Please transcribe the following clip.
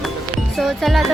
So चला आता.